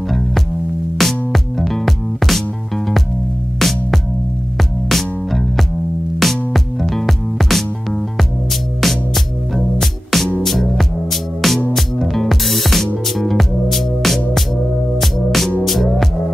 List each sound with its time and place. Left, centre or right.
0.9 s music: centre